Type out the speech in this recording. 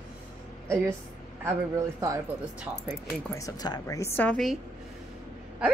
I just haven't really thought about this topic in quite some time, right, Savi? I